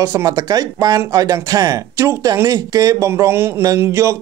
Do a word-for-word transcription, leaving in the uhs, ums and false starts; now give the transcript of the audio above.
សមត្ថកិច្ចបានឲ្យដឹងថា ជ្រូកទាំងនេះគេបំរុងនឹងយក